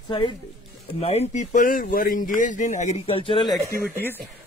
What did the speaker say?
Side, 9 people were engaged in agricultural activities.